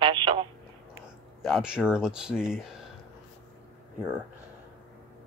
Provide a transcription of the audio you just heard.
Special. Yeah, I'm sure. Let's see here.